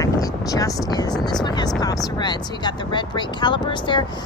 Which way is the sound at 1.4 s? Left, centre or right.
Centre.